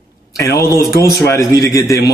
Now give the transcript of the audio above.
And all those ghostwriters need to get their